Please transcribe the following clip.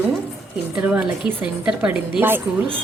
Inter వాళ్ళకి centre పడింది school.